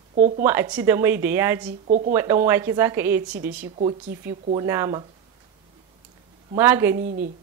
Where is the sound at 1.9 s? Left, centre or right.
Right.